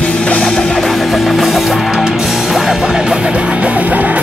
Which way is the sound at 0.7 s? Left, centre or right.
Centre.